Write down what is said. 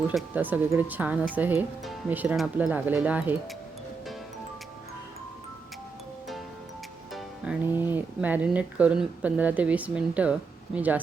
बघू शकता सगळीकडे छान असं हे मिश्रण आपलं लागलेलं आहे. आणि मॅरिनेट करून 15 ते 20 मिनटं मी जास्त.